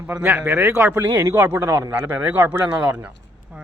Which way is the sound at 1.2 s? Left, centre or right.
Right.